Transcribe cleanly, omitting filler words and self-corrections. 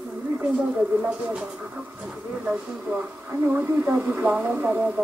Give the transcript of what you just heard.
ནང་ལུས་སྟོན་པ་ག་གི་བསླབ་ཡ་དང་དེ་ཚོ་ག་གི་རེད་ལབ་གསུངས་འདུག་ཨ་ནི་འོ་དེ་ལྟ་བུ་ལག་ལེན་བསྟར་ཡ་དང་།